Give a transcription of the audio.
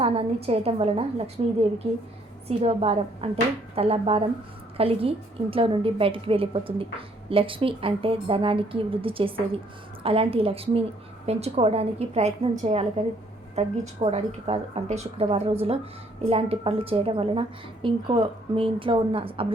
స్నానాన్ని చేయటం వలన లక్ష్మీదేవికి శిరోభారం అంటే తలభారం కలిగి ఇంట్లో నుండి బయటికి వెళ్ళిపోతుంది. లక్ష్మి అంటే ధనానికి వృద్ధి చేసేది. అలాంటి లక్ష్మిని పెంచుకోవడానికి ప్రయత్నం చేయాలి కానీ తగ్గించుకోవడానికి కాదు. అంటే శుక్రవారం రోజులో ఇలాంటి పనులు చేయడం వలన ఇంకో మీ ఇంట్లో ఉన్న.